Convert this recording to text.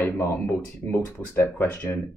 Mark multiple step question.